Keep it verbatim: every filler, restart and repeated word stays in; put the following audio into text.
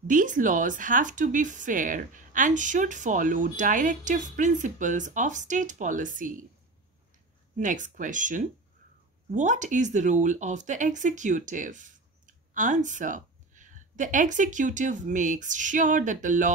These laws have to be fair and should follow directive principles of state policy. Next question. What is the role of the executive? Answer. The executive makes sure that the law